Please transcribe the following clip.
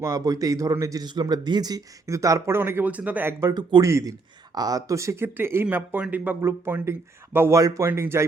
বইতে এই ধরনের জিনিসগুলো আমরা দিয়েছি, কিন্তু তারপরে অনেকে বলছেন দাদা একবার একটু করিয়ে দিন। তো সেক্ষেত্রে এই ম্যাপ পয়েন্টিং বা গ্লোব পয়েন্টিং বা ওয়ার্ল্ড পয়েন্টিং যাই।